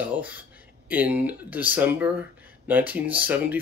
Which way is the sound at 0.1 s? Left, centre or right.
Centre.